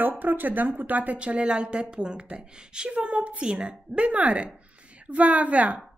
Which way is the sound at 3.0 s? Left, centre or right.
Right.